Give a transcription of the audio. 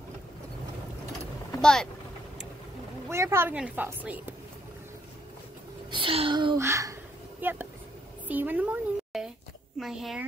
But we're probably gonna fall asleep. So, yep. See you in the morning. Okay, my hair.